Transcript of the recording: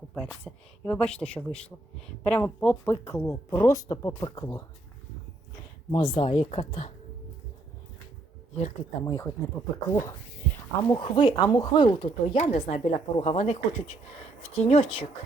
Перця. І ви бачите, що вийшло. Прямо попекло, просто попекло. Мозаїка та. Гірки там мої хоч не попекло. А мухви отут, я не знаю, біля порога, вони хочуть в тіньочок.